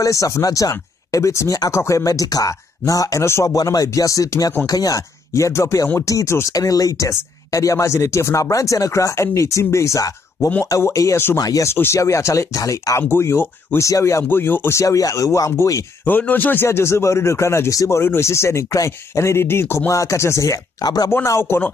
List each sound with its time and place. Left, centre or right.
0.0 s speech: left
11.7 s speech: left
12.0 s speech: left
13.1 s speech: left
14.3 s speech: left
14.8 s speech: left
16.1 s speech: left
19.9 s speech: left
20.8 s speech: left
21.3 s speech: left